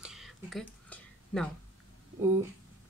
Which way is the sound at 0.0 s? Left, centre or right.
Centre.